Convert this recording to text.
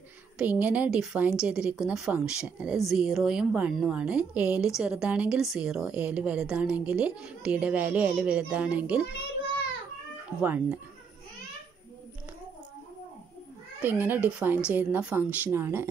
അപ്പോൾ ഇങ്ങനെ ഡിഫൈൻ ചെയ്തിരിക്കുന്ന ഫംഗ്ഷൻ, അതായത് സീറോയും വണ്ണും ആണ്. എയിൽ ചെറുതാണെങ്കിൽ സീറോ, എയിൽ വലുതാണെങ്കിൽ ടിയുടെ വാല്യൂ എയിൽ വലുതാണെങ്കിൽ വണ്ണ്. അപ്പോൾ ഇങ്ങനെ ഡിഫൈൻ ചെയ്യുന്ന ഫംഗ്ഷനാണ്.